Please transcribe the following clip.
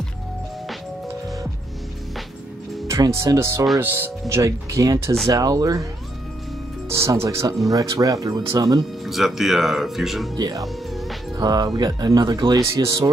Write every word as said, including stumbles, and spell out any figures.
Transcendosaurus Gigantozowler. Sounds like something Rex Raptor would summon. Is that the uh, fusion? Yeah. Uh, we got another Glaciosaurus.